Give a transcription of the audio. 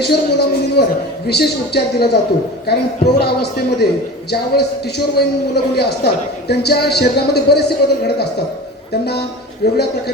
किशोर मुला मुलींवर विशेष उपचार दिला जातो, कारण प्रौढ अवस्थेमध्ये ज्यावेळेस किशोरवयीन मुलं मुली असतात, त्यांच्या शरीरामध्ये बरेचसे बदल घडत असतात. त्यांना वेगळ्या प्रकारे.